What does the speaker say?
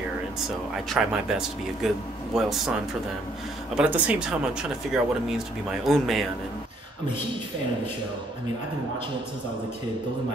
And so I try my best to be a good, loyal son for them. But at the same time, I'm trying to figure out what it means to be my own man. And I'm a huge fan of the show. I mean, I've been watching it since I was a kid, building my